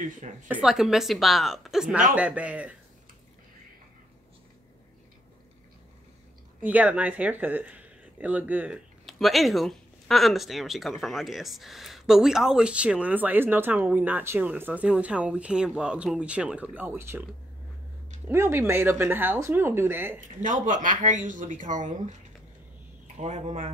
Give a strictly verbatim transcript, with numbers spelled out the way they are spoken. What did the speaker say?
It's like a messy bob. It's not No. that bad. You got a nice haircut. It look good. But anywho, I understand where she coming from, I guess. But we always chilling. It's like, it's no time when we not chilling. So it's the only time when we can vlog is when we chilling, because we always chilling. We don't be made up in the house. We don't do that. No, but my hair usually be combed. Or have on my